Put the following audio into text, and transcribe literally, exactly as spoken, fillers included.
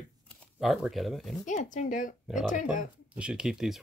Artwork out of it, you know? Yeah, it turned out. It They're a lot of fun. turned out. You should keep these.